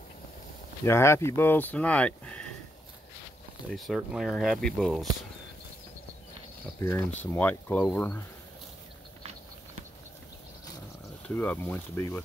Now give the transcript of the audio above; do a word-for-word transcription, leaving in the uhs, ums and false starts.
Yeah, happy bulls tonight. They certainly are happy bulls. Up here in some white clover. Uh, two of them went to be with